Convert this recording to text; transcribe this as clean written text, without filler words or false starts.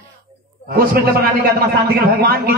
उस पर रानी का आत्मा शांति के भगवान की।